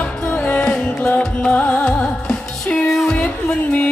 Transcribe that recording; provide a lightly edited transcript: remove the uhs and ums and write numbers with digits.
ตัวเองกลับมา ชีวิตมันมี